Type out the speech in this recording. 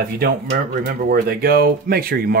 If you don't remember where they go, make sure you mark.